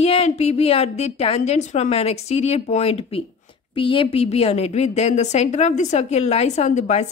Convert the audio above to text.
And PB are the tangents from an exterior point P. PA, PB అనేటివి. Then the center of the circle lies on the